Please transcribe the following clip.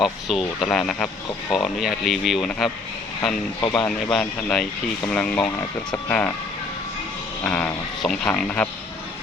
ออกสู่ตลาดนะครับ ก็ขออนุญาตรีวิวนะครับ ท่านพ่อบ้านแม่บ้านท่านใดที่กำลังมองหาเครื่องซักผ้า สองถังนะครับ